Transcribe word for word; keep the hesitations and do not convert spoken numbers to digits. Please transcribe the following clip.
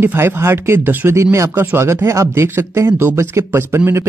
Five hard के दसवें दिन में आपका स्वागत है। आप देख सकते हैं दो बज के पचपन मिनट।